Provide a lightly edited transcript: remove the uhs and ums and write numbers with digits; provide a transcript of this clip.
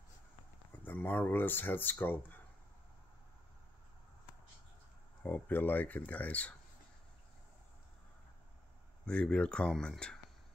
The marvelous headsculpt. Hope you like it, guys. Leave your comment.